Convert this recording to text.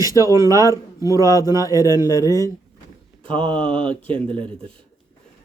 İşte onlar muradına erenlerin ta kendileridir.